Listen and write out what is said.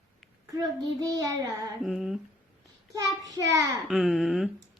Krokodiler. Ketchup. อืม